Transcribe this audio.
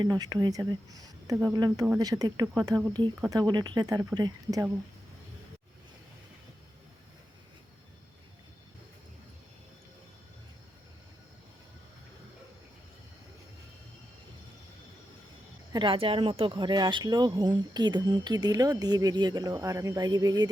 নষ্ট হয়ে যাবে। তো ভাবলাম তোমাদের সাথে একটু কথা বলি, কথা বলে টলে তারপরে যাব। রাজার মতো ঘরে আসলো, হুমকি ধুমকি দিল, দিয়ে বেরিয়ে গেল। আর আমি বাইরে বেরিয়ে।